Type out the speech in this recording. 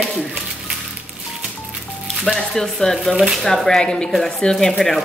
But I still suck, but let me stop bragging because I still can't pronounce.